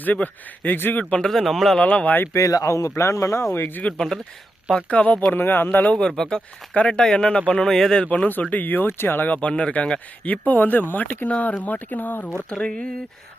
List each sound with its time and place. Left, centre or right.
0.0 s speech: left
1.1 s speech: centre
1.8 s speech: left
2.3 s a man's voice: left
3.5 s speech: left
3.9 s speech: centre
4.7 s speech: left
5.3 s speech: left
6.0 s speech: centre
8.0 s speech: left
9.3 s speech: left
10.2 s speech: left
12.3 s speech: centre